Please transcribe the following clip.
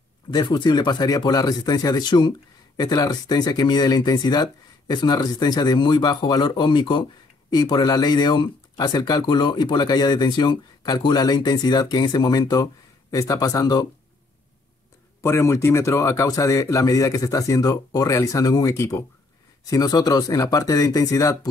Del fusible pasaría por la resistencia de Shunt. Esta es la resistencia que mide la intensidad. Es una resistencia de muy bajo valor óhmico y por la ley de Ohm hace el cálculo y por la caída de tensión calcula la intensidad que en ese momento está pasando por el multímetro a causa de la medida que se está haciendo o realizando en un equipo. Si nosotros en la parte de intensidad